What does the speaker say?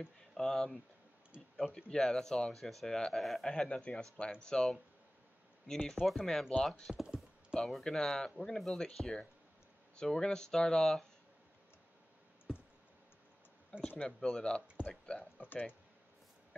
Okay, yeah, that's all I was going to say. I had nothing else planned. So you need 4 command blocks. We're gonna build it here. So we're going to start off. I'm just going to build it up like that, okay?